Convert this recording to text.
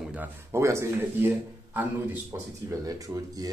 With that. What we are saying here, anode is positive electrode, here.